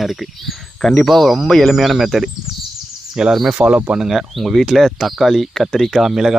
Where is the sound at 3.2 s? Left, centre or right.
Centre.